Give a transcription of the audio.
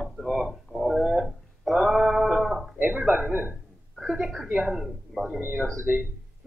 아, 에브리바디는 크게 크게 한 느낌이라서 이제.